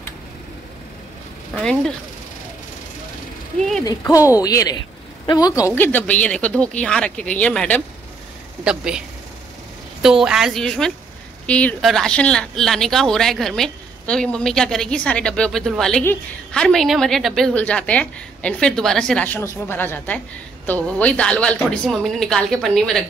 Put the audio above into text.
And ये देखो, ये रहे, मैं वो कहूँगी डब्बे, ये देखो धो के यहाँ रखे गई हैं मैडम डब्बे। तो एज यूजुअल कि राशन लाने का हो रहा है घर में, तो अभी मम्मी क्या करेगी, सारे डब्बे वब्बे धुलवा लेगी। हर महीने हमारे यहाँ डब्बे धुल जाते हैं एंड फिर दोबारा से राशन उसमें भरा जाता है। तो वही दाल वाल थोड़ी सी मम्मी ने निकाल के पन्नी में रख।